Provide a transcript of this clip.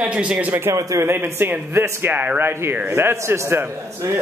Country singers have been coming through and they've been singing this guy right here. That's just